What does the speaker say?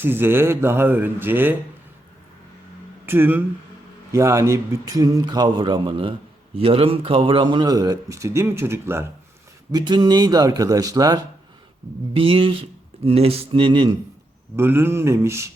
Size daha önce tüm yani bütün kavramını, yarım kavramını öğretmişti, değil mi çocuklar? Bütün neydi arkadaşlar? Bir nesnenin bölünmemiş.